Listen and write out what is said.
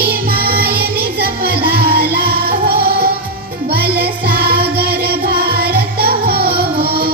My निज पदाला हो, बलसागर भारत हो.